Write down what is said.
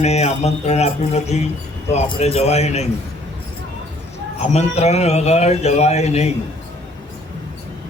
આમંત્રણ આપ્યું નથી તો આપણે જવાય નહીં. આમંત્રણ વગર જવાય નહીં.